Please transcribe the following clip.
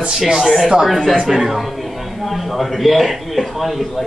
Stop this video. Yeah, dude, it's funny. Like.